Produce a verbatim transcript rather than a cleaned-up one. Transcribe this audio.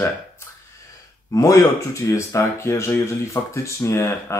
Moje odczucie jest takie, że jeżeli faktycznie